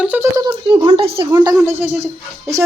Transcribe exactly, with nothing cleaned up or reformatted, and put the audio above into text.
চল চল চল, ঘন্টা এসছে, ঘন্টা ঘন্টা এসে এসে এসে।